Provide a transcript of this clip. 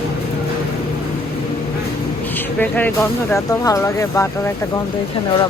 Bakery গন্ধটা এত ভালো লাগে, বাটার একটা গন্ধ এখানে ওরা।